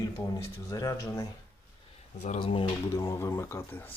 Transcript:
Повністю заряджений. Зараз ми його будемо вимикати.